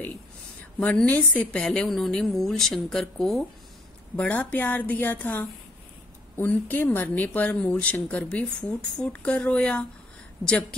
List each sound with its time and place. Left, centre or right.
0.7 s a woman's voice: centre
4.2 s a woman's voice: centre